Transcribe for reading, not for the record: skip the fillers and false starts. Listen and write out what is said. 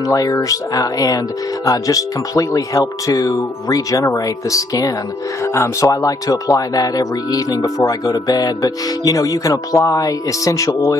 Layers and just completely help to regenerate the skin. So I like to apply that every evening before I go to bed. But you know, you can apply essential oils.